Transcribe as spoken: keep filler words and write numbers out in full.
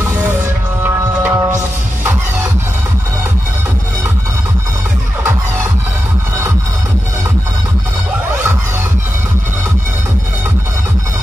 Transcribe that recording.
(no speech)